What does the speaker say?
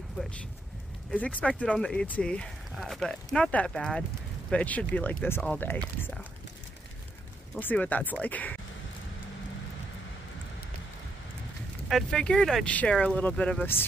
Which is expected on the AT, but not that bad, but it should be like this all day, so we'll see what that's like. I figured I'd share a little bit of a